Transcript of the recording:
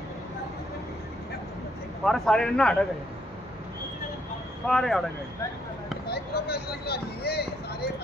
हमारे सारे ना अड़ गए, सारे अड़ गए। भाई प्रोफेशनल खिलाड़ी है सारे।